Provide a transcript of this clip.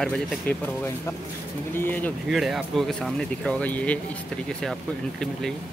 बजे तक पेपर होगा इनका। इनके लिए जो भीड़ है आप लोगों के सामने दिख रहा होगा, ये इस तरीके से आपको एंट्री मिलेगी।